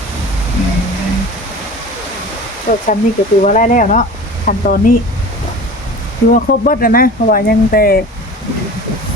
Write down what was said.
ก็ชั้นนี้ก็ถือว่าได้แล้วเนาะขั้นตอนนี้ ถือว่าครบเบิดแล้วนะเพราะว่ายังแต่